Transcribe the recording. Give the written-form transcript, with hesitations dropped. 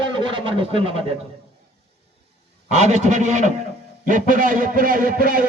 కూడా మనం ఇస్తున్నాం అధ్యక్ష. ఆగస్టు 15 ఎప్పుడా ఎప్పుడా ఎప్పుడా.